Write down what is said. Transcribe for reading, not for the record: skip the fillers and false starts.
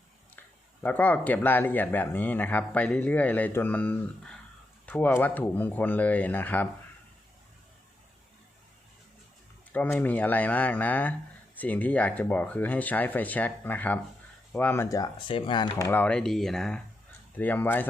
แล้วก็เก็บรายละเอียดแบบนี้นะครับ ไปเรื่อยๆเลยจนมัน ทั่ววัตถุมงคลเลยนะครับ ก็ไม่มีอะไรมากนะ สิ่งที่อยากจะบอกคือให้ใช้ไฟแช็กนะครับ ว่ามันจะเซฟงานของเราได้ดีนะ เตรียมไว้